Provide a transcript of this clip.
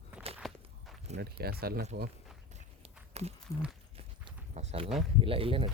ನಡಿ, ಆ ಸಾಲ್ನಾಗ ಹೋಗ. ಆ ಸಾಲ್ನಾಗ ಇಲ್ಲ, ಇಲ್ಲೇ ನಡಿ.